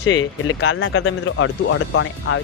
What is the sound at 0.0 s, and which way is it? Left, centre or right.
Speech, left.